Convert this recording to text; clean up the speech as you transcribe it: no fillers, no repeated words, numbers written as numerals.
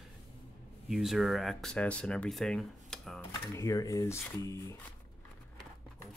User access and everything. And here is the